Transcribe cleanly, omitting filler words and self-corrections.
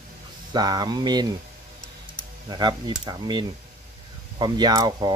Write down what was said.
23 มิล นะครับ23 มิล ความยาวขอ